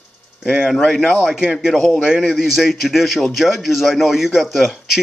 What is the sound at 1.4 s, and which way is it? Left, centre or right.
A man's voice, centre.